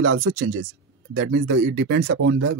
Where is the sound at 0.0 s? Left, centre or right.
Right.